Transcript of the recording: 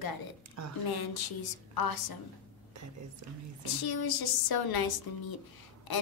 Got it. Oh. Man, she's awesome. That is amazing. She was just so nice to meet.